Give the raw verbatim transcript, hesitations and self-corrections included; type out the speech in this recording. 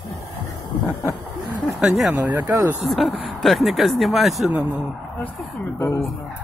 Та ні, ну я кажу, що це техніка з Німеччини, ну. А що помідори Бо-